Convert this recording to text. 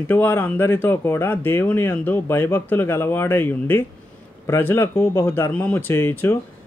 ఇంటివారు అందరితో కూడా దేవుని యందు భయభక్తులు గలవాడై ఉండి ప్రజలకు బహుధర్మము చేయుచు.